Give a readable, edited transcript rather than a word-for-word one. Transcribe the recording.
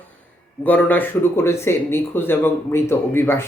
গণনা শুরু করেছে নিখোঁজ এবং মৃত অভিবাসী।